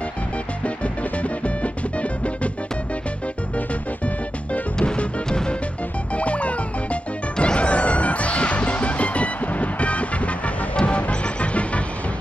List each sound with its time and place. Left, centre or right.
1.2 s music: left
4.7 s music: left